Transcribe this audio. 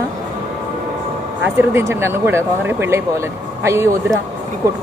ఆశీర్వదించండి నన్ను కూడా తొందరగా పెళ్ళైపోవాలని. అయ్యో వద్దురా, ఈ కొట్టు.